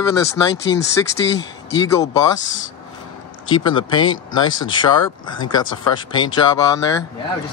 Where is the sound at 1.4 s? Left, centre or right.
Centre.